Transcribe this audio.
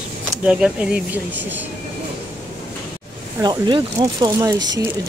De la gamme Elevir ici. Alors le grand format ici.